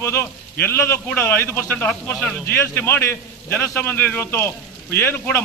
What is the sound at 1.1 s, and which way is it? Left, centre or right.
A man's voice, left.